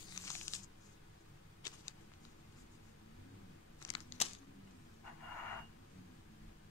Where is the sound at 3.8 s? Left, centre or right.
Centre.